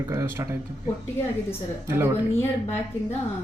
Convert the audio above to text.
Start ಆಯಿತು? ಒಟ್ಟಿಗೆ ಆಗಿದೆ ಸರ್. ಎಲ್ಲ 1 ಇಯರ್ ಬ್ಯಾಕ್ ಇಂದ.